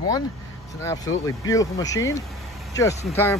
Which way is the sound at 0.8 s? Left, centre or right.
Centre.